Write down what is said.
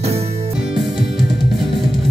(no speech)